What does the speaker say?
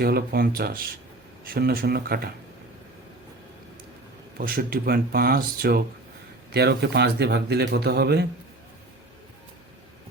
হলো 50, 0 0 কাটা। 65.5 যোগ 13কে 5 দিয়ে ভাগ দিলে কত হবে?